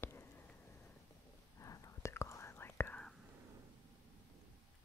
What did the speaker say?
I don't know what to call it, like.